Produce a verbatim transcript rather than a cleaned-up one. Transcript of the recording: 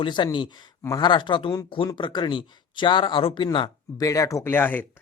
पोलिसांनी महाराष्ट्रातून खून प्रकरणी चार आरोपींना बेड्या ठोकल्या आहेत.